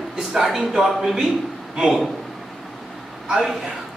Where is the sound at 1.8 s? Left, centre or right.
Right.